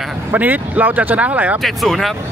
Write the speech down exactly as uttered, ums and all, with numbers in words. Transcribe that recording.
วันนี้เราจะชนะเท่าไหร่ครับ เจ็ดศูนย์ครับ